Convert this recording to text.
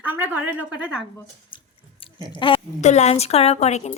আমরা ঘরের লোকটা থাকবো। তো লাঞ্চ করার পরে কিন্তু।